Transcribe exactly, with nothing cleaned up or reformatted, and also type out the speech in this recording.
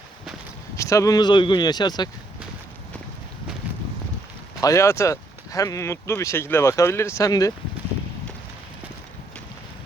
Kitabımıza uygun yaşarsak hayata hem mutlu bir şekilde bakabiliriz hem de.